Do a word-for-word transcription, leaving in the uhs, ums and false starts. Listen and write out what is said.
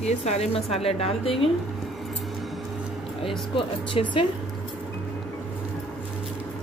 ये सारे मसाले डाल देंगे और इसको अच्छे से।